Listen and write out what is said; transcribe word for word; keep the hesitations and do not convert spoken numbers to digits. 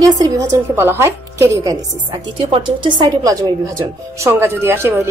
নিউক্লিয়াসের বিভাজনকে বলা হয় ক্যারিওকাইনেসিস। আর দ্বিতীয় পর্যায় হচ্ছে সাইটোপ্লাজমের বিভাজন। সংজ্ঞা যদি আসে।